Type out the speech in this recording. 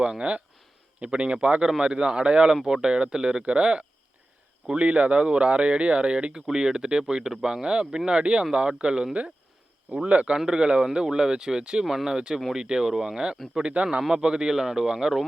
இப்போ நீங்கள் பார்க்குற மாதிரி தான் அடையாளம் போட்ட இடத்துல இருக்கிற குழியில், அதாவது ஒரு அரை அடி அரை அடிக்கு குழி எடுத்துகிட்டே போயிட்டு இருப்பாங்க. பின்னாடி அந்த ஆட்கள் வந்து உள்ள கன்றுகளை வந்து உள்ளே வச்சு வச்சு மண்ணை வச்சு மூடிட்டே வருவாங்க. இப்படி தான் நம்ம பகுதிகளில் நடுவாங்க.